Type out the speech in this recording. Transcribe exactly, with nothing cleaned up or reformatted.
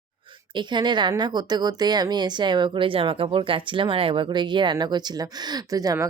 এখানে রান্না করতে করতেই আমি এসে একবার করে জামা কাপড় কাচছিলাম আর একবার করে গিয়ে রান্না করছিলাম। তো জামা।